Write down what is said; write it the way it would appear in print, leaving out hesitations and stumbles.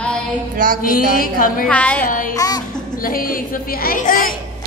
Vlog ni Donna. Camera Hi. Shy. Lahi, Sophia. Ay, ay.